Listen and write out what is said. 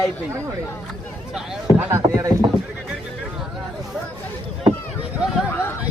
വേണ്ട, നീ.